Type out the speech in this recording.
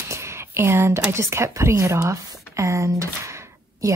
And I just kept putting it off, and yeah.